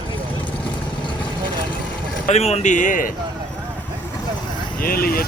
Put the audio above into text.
13 வண்டி 7.